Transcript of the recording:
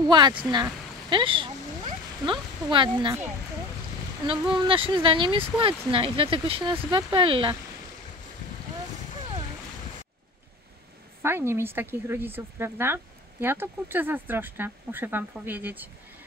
Ładna. Wiesz? No, ładna. No bo naszym zdaniem jest ładna i dlatego się nazywa Bella. Fajnie mieć takich rodziców, prawda? Ja to kurczę zazdroszczę, muszę wam powiedzieć.